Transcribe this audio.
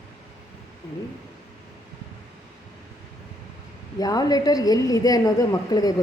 ನೋಡಿ, ಯಾವ ಲೆಟರ್ ಎಲ್ಲಿದೆ ಅನ್ನೋದು ಮಕ್ಕಳಿಗೆ.